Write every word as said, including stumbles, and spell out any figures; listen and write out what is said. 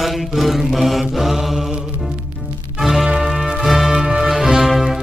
Permata.